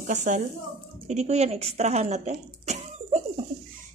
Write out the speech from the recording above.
Kasal. Pwede ko yan ekstrahan na te.